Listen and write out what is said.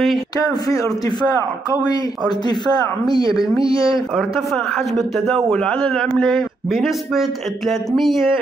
كان في ارتفاع قوي، ارتفاع 100%، ارتفع حجم التداول على العملة بنسبة 300.